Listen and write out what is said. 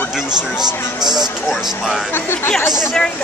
Producers meets chorus line. Yeah, there you go.